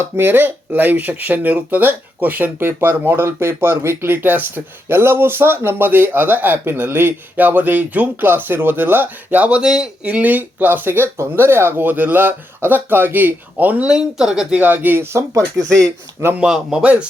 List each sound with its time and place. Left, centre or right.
0.0 s speech: right
9.6 s speech: centre
10.0 s speech: right
13.8 s speech: centre
14.6 s speech: right
16.4 s speech: centre
16.8 s speech: right